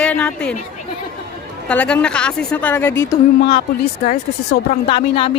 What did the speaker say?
Natin. Talagang naka-assist na talaga dito yung mga pulis, guys, kasi sobrang dami namin.